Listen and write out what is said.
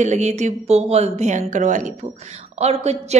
लगी थी बहुत भयंकर वाली भूख और कुछ।